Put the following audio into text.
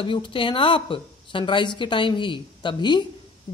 तभी उठते हैं ना आप सनराइज के टाइम ही, तभी।